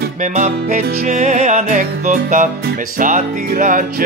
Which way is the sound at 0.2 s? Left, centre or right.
Right.